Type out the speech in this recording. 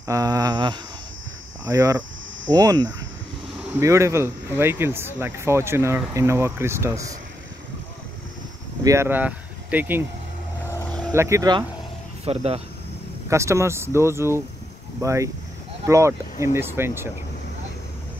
Your own beautiful vehicles like Fortuner, Innova Crysta. We are taking lucky draw for the customers, those who buy plot in this venture.